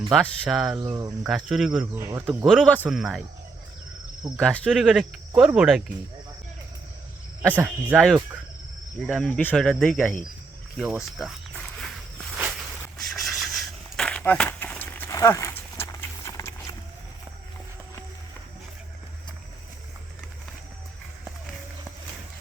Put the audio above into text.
বাদশা লো ঘাস চুরি করবো, ওর তো গরু বাছুর নাই, ও ঘাস চুরি করে করবোটা কি? আচ্ছা যাই হোক, এটা আমি বিষয়টা দেখে আহি কি অবস্থা। আহ।